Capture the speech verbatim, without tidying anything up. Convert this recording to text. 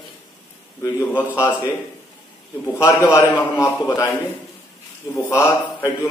Video बहुत ख़ास है। जो बुखार के बारे में हम आपको बताएंगे। जो बुखार हड्डियों।